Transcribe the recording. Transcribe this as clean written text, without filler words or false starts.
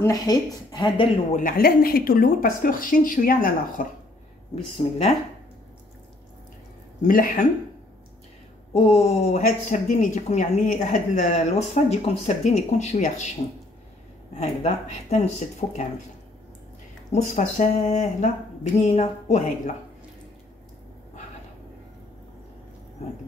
نحيت هذا الأول. علاه نحيته الأول؟ parce que خشين شوية على الآخر. بسم الله. ملحم. وهاد السردين يجيكم، يعني هاد الوصفة تجيكم السردين يكون شوية خشين هكذا حتى نستفو كامل. وصفه سهلة بنينه وهايله.